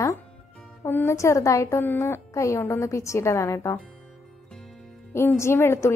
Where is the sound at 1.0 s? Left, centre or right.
Left.